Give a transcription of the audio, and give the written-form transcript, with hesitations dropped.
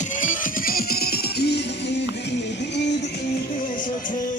Eid Eid Eid Eid Eid এসেছে।